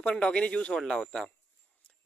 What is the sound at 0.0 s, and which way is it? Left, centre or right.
A man's voice, left.